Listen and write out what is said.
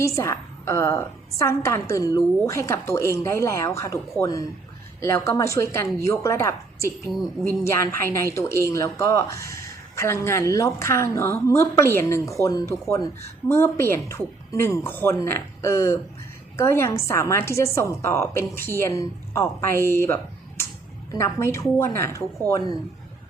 ที่จะ สร้างการตื่นรู้ให้กับตัวเองได้แล้วค่ะทุกคน แล้วก็มาช่วยกันยกระดับจิตวิญญาณภายในตัวเอง แล้วก็ พลังงานรอบข้างเนาะเมื่อเปลี่ยนหนึ่งคนทุกคนเมื่อเปลี่ยนถูกหนึ่งคนน่ะเออ ก็ยังสามารถที่จะส่งต่อเป็นเทียนออกไปแบบ นับไม่ถ้วนน่ะทุกคน